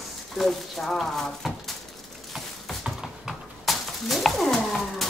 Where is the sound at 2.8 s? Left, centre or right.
Centre.